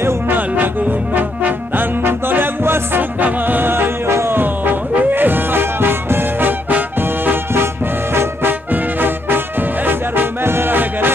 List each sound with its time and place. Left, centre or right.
1.1 s trombone: right
4.1 s music: right
4.4 s music: right
8.1 s music: right
8.7 s music: right